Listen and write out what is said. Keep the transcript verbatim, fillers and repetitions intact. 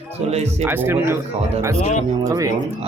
চলে এসেছে আইসক্রিম বৌভাতের খাওয়া দাওয়ার আইসক্রিম অনুষ্ঠানে আমার খাবি? বোন।